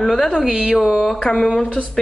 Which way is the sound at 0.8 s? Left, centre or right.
Centre.